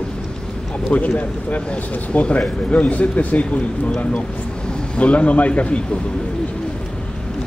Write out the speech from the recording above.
Potrebbe essere. Potrebbe, però in 7 secoli non l'hanno mai capito dove.